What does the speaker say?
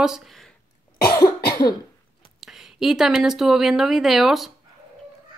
Y también estuvo viendo videos.